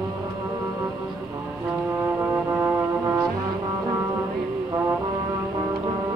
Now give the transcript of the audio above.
(no speech)